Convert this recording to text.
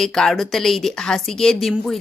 ಕಾಡುತ್ತಲೇ ಇದೆ. ಹಾಸಿಗೆ ದಿಂಬು.